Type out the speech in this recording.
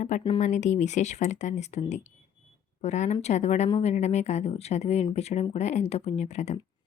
పఠనం అనేది విశేష ఫలితాన్ని ఇస్తుంది. పురాణం చదవడము వినడమే కాదు, చదివి వినిపించడం కూడా ఎంతో పుణ్యప్రదం.